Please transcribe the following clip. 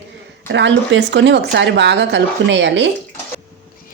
రాళ్ళు ఉప్పు వేసుకొని ఒకసారి బాగా కలుపుకునేయాలి.